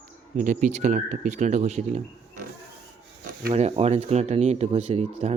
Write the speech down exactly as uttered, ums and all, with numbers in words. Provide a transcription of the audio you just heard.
এটা পিচ কালারটা, পিচ কালারটা ঘষে দিলাম। এবারে অরেঞ্জ কালারটা নিয়ে একটু ঘষে দিচ্ছি।